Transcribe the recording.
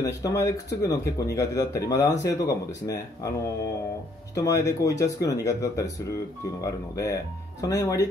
人前でくっつくの結構苦手だったり、まあ、男性とかもですね、人前でこうイチャつくの苦手だったりするっていうのがあるので、その辺は理